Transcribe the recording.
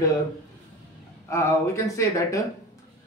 We can say that.